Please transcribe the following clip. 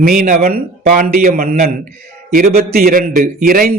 மீனவன் பாண்டிய மன்னன். 22.